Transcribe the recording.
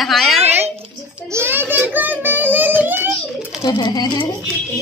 नहाया है। ये देखो मेरे लिए।